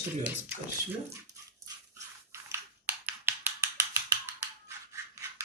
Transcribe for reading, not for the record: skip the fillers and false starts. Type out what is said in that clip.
Karıştırıyoruz bu karışımı.